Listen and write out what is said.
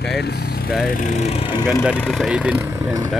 Kaels, dahil ang ganda dito sa Eden. Yan.